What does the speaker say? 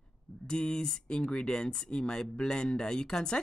these ingredients in my blender. You can